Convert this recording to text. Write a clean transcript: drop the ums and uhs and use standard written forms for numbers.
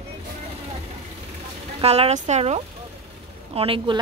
Colour আছে আরো অনেকগুলা।